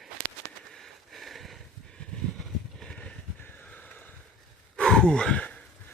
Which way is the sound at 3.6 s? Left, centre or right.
Left.